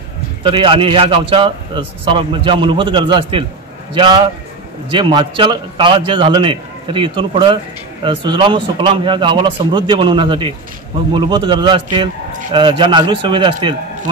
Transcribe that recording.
तरी आणि ह्या गावच्या सर्व ज्या मूलभूत गरजा असतील, जे मागच्या काळात जे झालं नाही तरी इथून पुढं सुजलाम सुफलाम ह्या गावाला समृद्धी बनवण्यासाठी मग मूलभूत गरजा असतील, ज्या नागरिक सुविधा असतील.